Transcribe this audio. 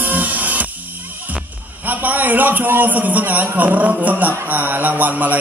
ผ่านไปรอบโชว์สนุกสนานของสำหรับรางวัลมาลัย